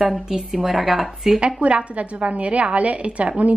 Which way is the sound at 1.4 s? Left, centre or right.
Right.